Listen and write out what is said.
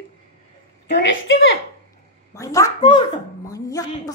Dönüştü mü? Manyak mı oldu? Manyak mısın?